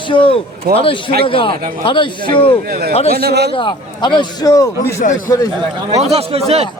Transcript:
250 টাকা, 250, 250 টাকা, 250। 50 কইছে।